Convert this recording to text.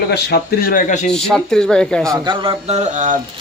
37 by 81 inch. 37 by 81। কারণ আপনার।